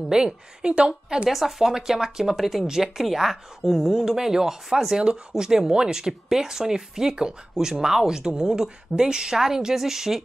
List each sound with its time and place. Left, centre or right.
0.1 s a woman's voice: centre
1.3 s speech: centre